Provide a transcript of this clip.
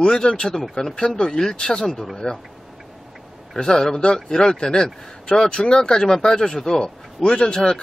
우회전차도 못 가는 편도 1차선 도로예요. 그래서 여러분들 이럴 때는 저 중간까지만 빠져줘도 우회전차.